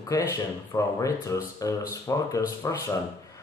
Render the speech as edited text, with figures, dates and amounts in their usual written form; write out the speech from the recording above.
Question from writers or spokesperson.